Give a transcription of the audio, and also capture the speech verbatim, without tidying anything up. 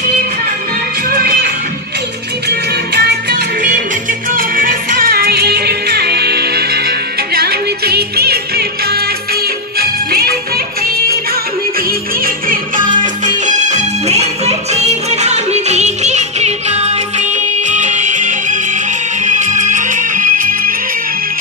पीछा ना छोड़े, मीठी मीठी बातों में मुझको फंसाए। राम जी की कृपा से मैं बची, राम जी की कृपा से मैं बची हूँ, राम जी की कृपा से।